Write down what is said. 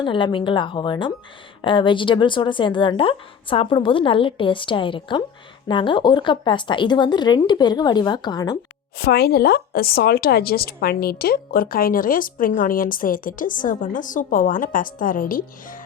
நல்லா மிங்கிள் ஆக வேணும். வெஜிடபிள்ஸோடு சேர்ந்ததாண்டா சாப்பிடும்போது நல்ல டேஸ்ட்டாக இருக்கும். நாங்கள் ஒரு கப் பாஸ்தா, இது வந்து 2 பேருக்கு வடிவாக காணும். ஃபைனலாக சால்ட்டை அட்ஜஸ்ட் பண்ணிவிட்டு ஒரு கை நிறைய ஸ்ப்ரிங் ஆனியன் சேர்த்துட்டு சர்வ் பண்ண சூப்பரான பாஸ்தா ரெடி.